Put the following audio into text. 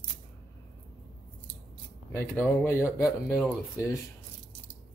Make it all the way up about the middle of the fish.